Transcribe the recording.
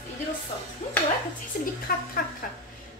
يديروا الصوت، فهمتوا؟ كتحس بديك crac crac crac.